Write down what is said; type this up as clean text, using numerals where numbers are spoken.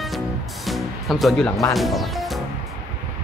ทำสวนอยู่หลังบ้านหรือเปล่าวะ?